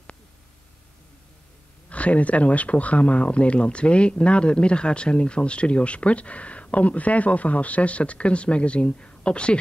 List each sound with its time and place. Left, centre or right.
1.9 s speech: left